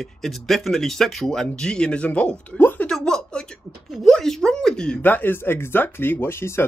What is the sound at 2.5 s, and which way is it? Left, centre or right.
Speech, left.